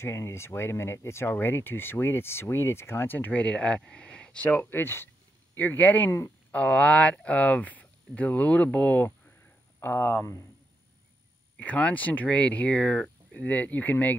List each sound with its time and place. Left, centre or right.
0.0 s speech: left; by 4.5 s centre
4.5 s speech: left
6.0 s speech: left
6.5 s speech: centre; by 10.4 s left
11.5 s speech: centre